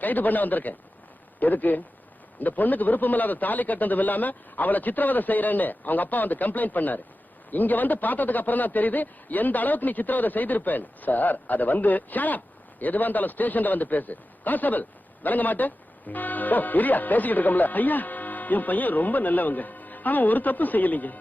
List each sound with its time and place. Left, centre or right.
0.0 s a man's voice: left